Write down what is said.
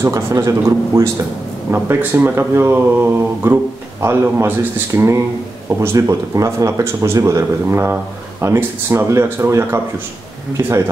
Ο καθένας για τον group που είστε. Να παίξει με κάποιο group άλλο μαζί στη σκηνή οπωσδήποτε, που να θέλει να παίξει οπωσδήποτε, ρε παιδί μου, να ανοίξει τη συναυλία, ξέρω εγώ, για κάποιους. Ποιοι θα ήταν;